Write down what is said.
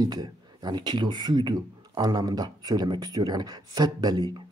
Yani kilosuydu anlamında söylemek istiyor. Yani fat belly.